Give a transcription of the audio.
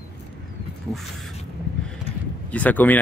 Uf. Y esa combinación.